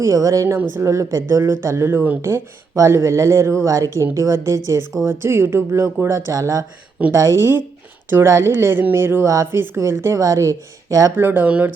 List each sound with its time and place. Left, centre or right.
0.0 s speech: right
0.4 s speech: right
0.9 s speech: right
11.1 s speech: right